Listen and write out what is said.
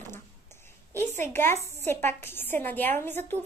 И сега все пак се надявам и за това.